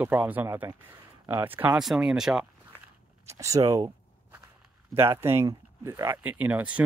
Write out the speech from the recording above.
Problems on that thing. It's constantly in the shop. So that thing, you know, as soon